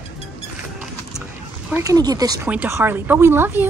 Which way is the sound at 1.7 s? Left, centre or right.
Centre.